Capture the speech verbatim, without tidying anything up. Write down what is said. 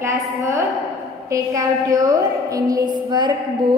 Classwork. Take out your English workbook.